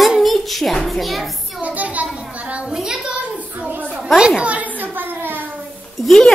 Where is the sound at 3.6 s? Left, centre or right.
Right.